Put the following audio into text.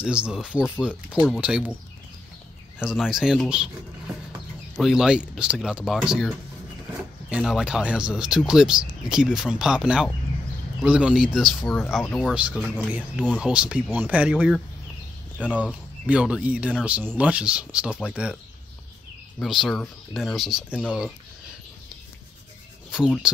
Is the 4-foot portable table. Has a nice handles, really light. Just took it out the box here, and I like how it has those two clips to keep it from popping out. Really gonna need this for outdoors because we're gonna be doing hosting people on the patio here, and be able to eat dinners and lunches, stuff like that. Be able to serve dinners and food to.